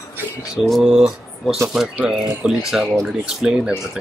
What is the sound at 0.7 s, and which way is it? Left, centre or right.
Speech, centre.